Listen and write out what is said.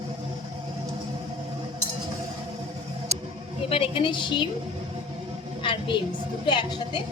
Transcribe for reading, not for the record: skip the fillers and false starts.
এবার এখানে শিম আর বিনস দুটো একসাথে।